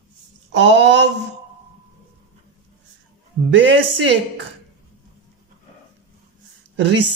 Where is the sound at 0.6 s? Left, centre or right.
Right.